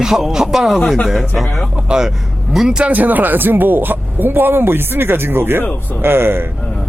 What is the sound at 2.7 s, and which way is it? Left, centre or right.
Speech, centre.